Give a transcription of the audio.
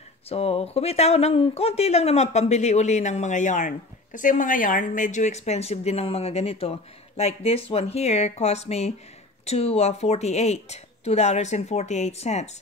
So, kumita ako ng konti lang naman pambili uli ng mga yarn. Kasi yung mga yarn, medyo expensive din ng mga ganito. Like this one here cost me $2.48, $2.48.